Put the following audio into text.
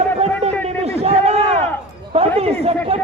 2 నిమిషాల 10 సెకండ్లు.